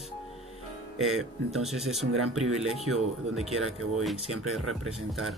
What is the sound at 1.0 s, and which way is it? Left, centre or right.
Speech, centre.